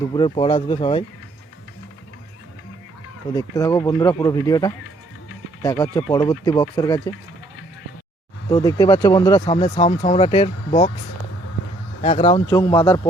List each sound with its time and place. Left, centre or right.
0.1 s speech: centre
3.3 s speech: centre
8.4 s speech: centre
12.0 s speech: centre